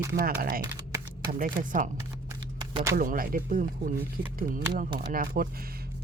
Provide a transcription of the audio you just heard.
คิดมากอะไร ทำได้แค่ส่อง แล้วก็หลงไหลได้ปลื้มคุณคิดถึงเรื่องของอนาคต